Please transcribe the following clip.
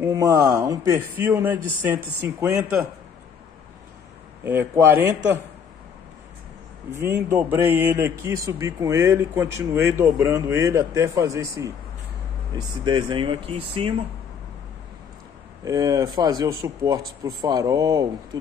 Um perfil, né, de 150, 40. Vim, dobrei ele aqui, subi com ele, continuei dobrando ele até fazer esse desenho aqui em cima. Fazer os suportes para o farol, tudo.